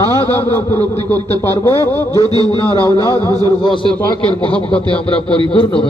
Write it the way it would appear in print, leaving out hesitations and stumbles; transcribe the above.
আমরা উপলব্ধি করতে পারবো যদি উনার আওলাদ হুজুর গৌসে পাকের মহব্বতে আমরা পরিপূর্ণ।